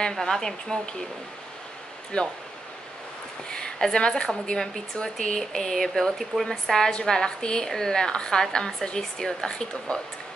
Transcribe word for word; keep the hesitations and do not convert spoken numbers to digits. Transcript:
ואמרתי להם, תשמעו, כאילו, לא. אז זה מה זה חמודים, הם פיצו אותי אה, בעוד טיפול מסאז' והלכתי לאחת המסאז'יסטיות הכי טובות.